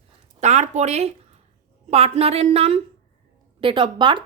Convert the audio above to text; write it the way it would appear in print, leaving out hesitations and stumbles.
তারপরে পার্টনারের নাম, date of birth.